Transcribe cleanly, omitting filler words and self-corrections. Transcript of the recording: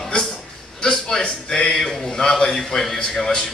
This place, they will not let you play music unless you